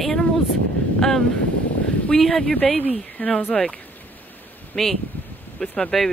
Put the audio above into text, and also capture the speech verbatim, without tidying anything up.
Animals, um, when you have your baby. And I was like, me, with my baby.